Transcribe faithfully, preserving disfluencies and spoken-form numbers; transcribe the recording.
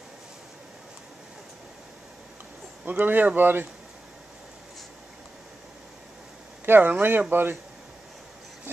Look over here, buddy. Kevin, I'm right here, buddy.